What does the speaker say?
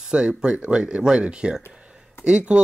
Say, write it here. Equals.